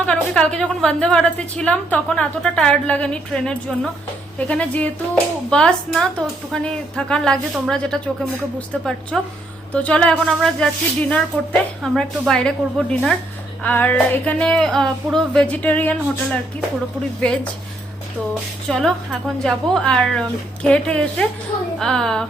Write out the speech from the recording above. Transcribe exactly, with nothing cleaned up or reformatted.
কেন কি কালকে যখন বন্দে ভারতে ছিলাম তখন এতটা টায়ার্ড লাগেনি ট্রেনের জন্য। এখানে যেহেতু বাস না, তো একটুখানি থাকান লাগছে, তোমরা যেটা চোখে মুখে বুঝতে পারছো। তো চলো, এখন আমরা যাচ্ছি ডিনার করতে। আমরা একটু বাইরে করব ডিনার। আর এখানে আহ, পুরো ভেজিটেরিয়ান হোটেল আর কি, পুরোপুরি ভেজ। তো চলো, এখন যাব আর উম, খেয়ে টেয়ে এসে আহ,